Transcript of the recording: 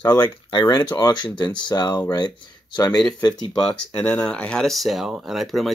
So I ran it to auction, didn't sell, right? So I made it $50, and then I had a sale, and I put in my